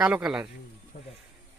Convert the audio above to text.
কালো কালার।